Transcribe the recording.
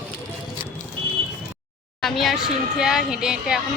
আমি আর সিনথিয়া হেঁটে হেঁটে এখন।